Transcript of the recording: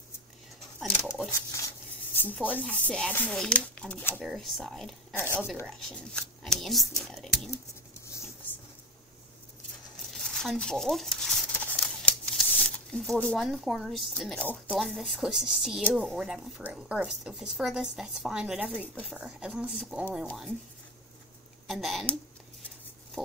Unfold. And fold in half diagonally on the other side, or other direction. I mean, you know what I mean. Thanks. Unfold. And fold one of the corners to the middle, the one that's closest to you, or whatever, or if it's furthest, that's fine, whatever you prefer, as long as it's only one. And then fold.